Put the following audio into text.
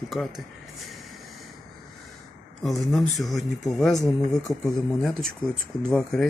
Шукати. Але нам сьогодні повезло, ми викопали монеточку, оцю два.